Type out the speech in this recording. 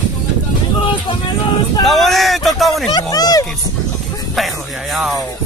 Me gusta, me gusta. Está bonito, está bonito. Oh, qué perro de allá. Oh.